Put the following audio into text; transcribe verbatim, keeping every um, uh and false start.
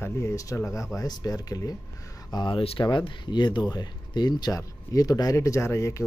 खाली है, एक्स्ट्रा लगा हुआ है स्पेयर के लिए। और इसके बाद ये दो है, तीन चार, ये तो डायरेक्ट जा रहा है एक।